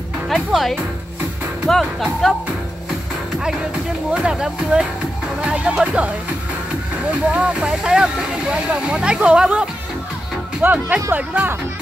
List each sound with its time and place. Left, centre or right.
0.3 s speech: centre
4.1 s speech: centre